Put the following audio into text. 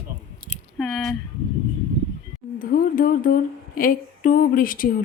হ্যাঁ, ধুর ধুর ধুর, একটু বৃষ্টি হলো।